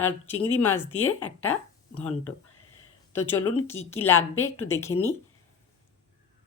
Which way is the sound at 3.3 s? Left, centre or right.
Left.